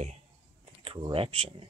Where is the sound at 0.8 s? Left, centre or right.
Right.